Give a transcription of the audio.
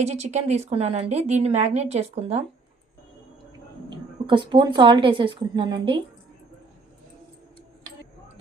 KG chicken తీసుకున్నానండి. దీన్ని magnet చేసుకుందాం. ఒక స్పూన్ సాల్ట్ వేసేసుకుంటున్నానండి.